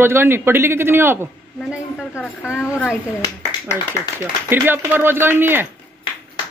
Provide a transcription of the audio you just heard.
रोजगार नहीं। पढ़ी लिखी कितनी हो आप? मैंने इंटर कर रखा है और ITI। अच्छा, फिर भी आपके पास रोजगार नहीं है?